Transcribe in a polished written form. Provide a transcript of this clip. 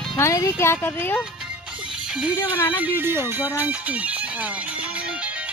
हाँ दीदी क्या कर रही हो? वीडियो बनाना, वीडियो गौरांश की। हाँ।